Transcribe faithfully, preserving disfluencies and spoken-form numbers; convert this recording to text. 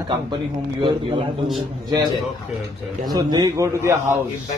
Company whom you are given to jail. Okay, okay. So they go to their house.